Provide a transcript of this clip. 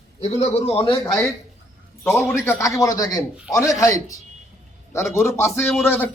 এগুলো গরু অনেক height, double body কাকে বলে দেখেন, অনেক হাইট। তাহলে গরুর পাশে মনে হয়।